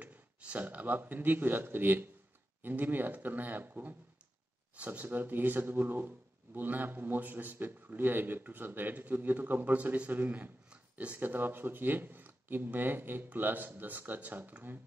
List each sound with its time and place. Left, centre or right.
0.0 s speech: right
10.7 s a sound: right
11.1 s speech: right